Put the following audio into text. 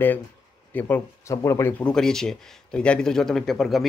Paper સંપૂર્ણપણે પૂરું કરીએ છીએ. તો વિદ્યાર્થી મિત્રો, જો તમને પેપર ગમ્યું